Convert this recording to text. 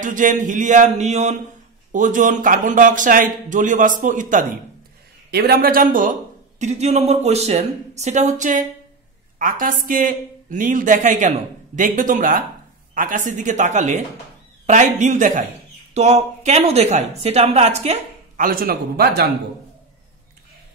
Nitrogen, helium, neon, ozone, carbon dioxide, জলীয় বাষ্প ইত্যাদি। এবারে আমরা জানবো তৃতীয় নম্বর কোয়েশ্চেন, সেটা হচ্ছে আকাশকে নীল দেখায় কেন? দেখবে তোমরা আকাশের দিকে তাকালে প্রায় নীল দেখায়, তো কেন দেখায় সেটা আমরা আজকে আলোচনা করব বা জানবো।